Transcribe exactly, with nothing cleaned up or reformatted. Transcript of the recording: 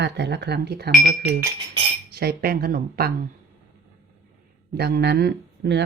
แต่ละครั้งที่ทำก็คือ ใช้แป้งขนมปัง ดังนั้นเนื้อ